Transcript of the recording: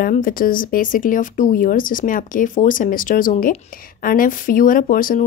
Which is basically of 2 years, जिसमें आपके 4 semesters होंगे। And if you are a person.